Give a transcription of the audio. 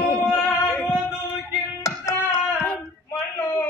ಆಗೋದಕ್ಕಿಂತ ಮಣ್ಣು.